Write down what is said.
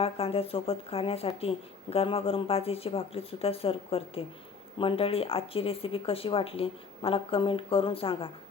कांद्यासोबत खाण्यासाठी गरमागरम बाजरीची भाकरीसुद्धा सर्व करते. मंडळी, आजची रेसिपी कशी वाटली मला कमेंट करून सांगा.